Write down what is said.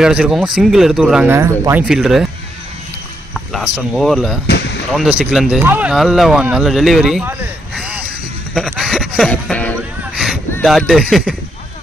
கிடச்சிருக்கோம். Single எடுத்து விட்றாங்க point fielder. Last one ஓவரில் ரவுண்ட் the ஸ்டிக்லேருந்து நல்ல ஒன், நல்ல டெலிவரி, டாட்டு.